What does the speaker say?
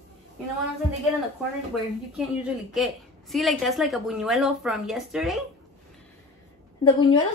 You know what I'm saying? They get in the corners where you can't usually get. See, like that's like a buñuelo from yesterday. The buñuelos.